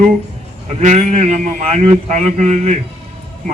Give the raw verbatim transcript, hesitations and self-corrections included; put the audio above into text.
ಅದರಲ್ಲಿ ನಮ್ಮ ಮಾನ್ವಿ ತಾಲೂಕಿನಲ್ಲಿ.